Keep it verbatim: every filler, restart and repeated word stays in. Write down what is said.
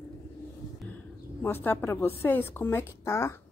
Mostrar pra vocês como é que tá.